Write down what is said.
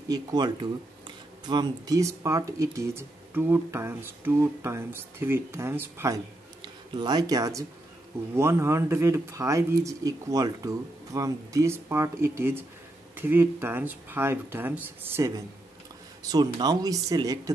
Equal to, from this part it is 2 times 2 times 3 times 5. Like as 105 is equal to, from this part it is 3 times 5 times 7. So now we select.